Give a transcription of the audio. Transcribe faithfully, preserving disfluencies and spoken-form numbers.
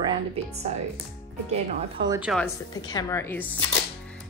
Around a bit, so again, I apologise that the camera is